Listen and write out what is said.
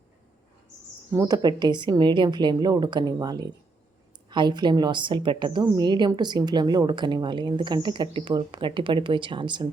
మూత పెట్టేసి మీడియం ఫ్లేమ్లో ఉడకనివ్వాలి. హై ఫ్లేమ్లో అస్సలు పెట్టద్దు, medium to SIM ఫ్లేమ్లో ఉడకనివ్వాలి. ఎందుకంటే గట్టి పడిపోయే ఛాన్స్ ఉంటుంది.